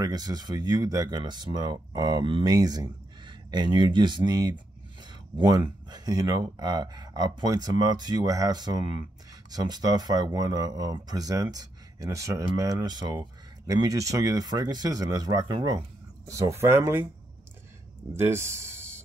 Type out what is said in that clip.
Fragrances for you that are gonna smell amazing, and you just need one. You know, I'll point some out to you. I have some stuff I want to present in a certain manner. So let me just show you the fragrances and let's rock and roll. So family, this